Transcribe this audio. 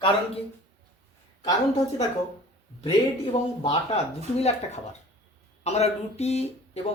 কারণ কি? কারণটা হচ্ছে দেখো, ব্রেড এবং বাটার দুটো মিলে একটা খাবার। আমরা রুটি এবং